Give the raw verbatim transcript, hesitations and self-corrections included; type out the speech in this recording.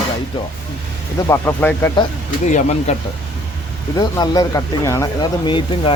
ഐറ്റമാണ്. ഇത് butterfly cut, ഇത് യമൻ കട്ട്. ഇത് നല്ലൊരു കട്ടിംഗ് ആണ്. ഇതിനകത്ത് മീറ്റും.